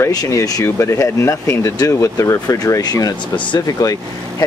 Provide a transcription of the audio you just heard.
Issue, but it had nothing to do with the refrigeration unit specifically. Had